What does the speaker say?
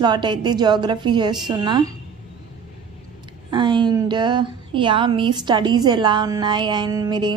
Slot అయితే geography చేస్తున్నా. And yeah, me studies ఎలా ఉన్నాయి అండ్ మీరు?